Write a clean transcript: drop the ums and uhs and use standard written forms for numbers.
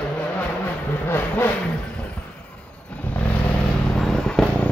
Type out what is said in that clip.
(no speech)